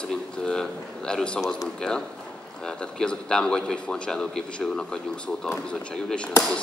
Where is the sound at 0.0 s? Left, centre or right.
Centre.